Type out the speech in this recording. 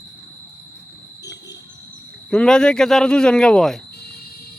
তোমরা যে কে তারা দুজন গে বয়।